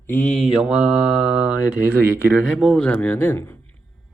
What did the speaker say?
이 영화에 대해서 얘기를 해보자면은,